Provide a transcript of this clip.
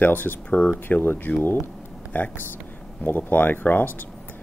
Celsius per kilojoule, X, multiply across.